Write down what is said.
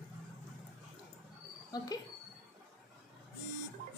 Okay.